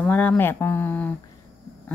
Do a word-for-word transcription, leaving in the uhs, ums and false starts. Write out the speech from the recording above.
Marami akong